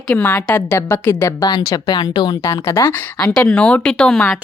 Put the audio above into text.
మాట దెబ్బకి దెబ్బ అని చెప్పి అంటూ ఉంటాను కదా. అంటే నోటితో